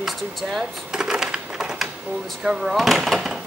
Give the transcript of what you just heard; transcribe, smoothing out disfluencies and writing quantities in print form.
These two tabs, pull this cover off.